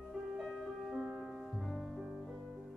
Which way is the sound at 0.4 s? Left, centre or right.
Centre.